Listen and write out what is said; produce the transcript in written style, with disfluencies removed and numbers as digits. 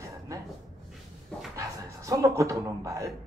셋, 넷, 다섯, 여섯. 손 놓고 도는 발.